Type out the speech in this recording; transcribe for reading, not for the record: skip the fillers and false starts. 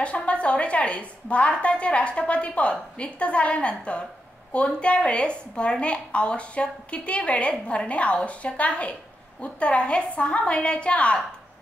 प्रश्न नंबर 44, भारताचे राष्ट्रपतीपद रिक्त झाल्यानंतर कोणत्या वेळेस भरणे आवश्यक, किती वेळेत भरणे आवश्यक आहे? उत्तर आहे 6 महिन्याच्या आत.